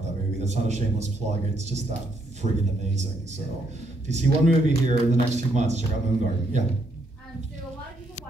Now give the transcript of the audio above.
That movie. That's not a shameless plug. It's just that friggin' amazing. So if you see one movie here in the next few months, check out Moon Garden. Yeah. So a lot of people